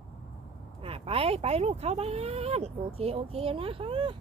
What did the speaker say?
ไปไปลูกเข้าบ้าน โอเค โอเคนะคะ